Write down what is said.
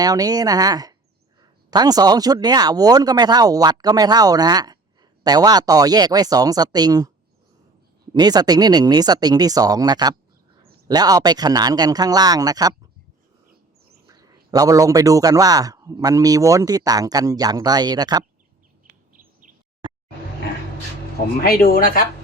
นวนี้นะฮะ ทั้งสองชุดเนี้ยโวลต์ก็ไม่เท่าวัตต์ก็ไม่เท่านะฮะ แต่ว่าต่อแยกไว้สอง string นี้ string ที่หนึ่งนี้ string ที่สองนะครับ แล้วเอาไปขนานกันข้างล่างนะครับ เราลงไปดูกันว่ามันมีโวลต์ที่ต่างกันอย่างไรนะครับ ผมให้ดูนะครับ